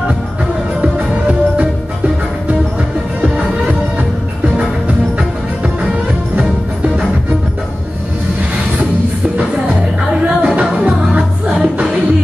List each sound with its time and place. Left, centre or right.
0.7 s music: right
10.4 s music: right